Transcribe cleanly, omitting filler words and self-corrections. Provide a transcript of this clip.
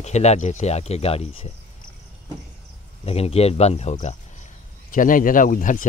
खिला देते आके गाड़ी से, लेकिन गेट बंद होगा। चलें ज़रा उधर।